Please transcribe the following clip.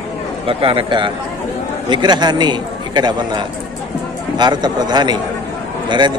ఒకానొక విగ్రహాన్ని ఇక్కడ మన భారత ప్రధాని నరేంద్ర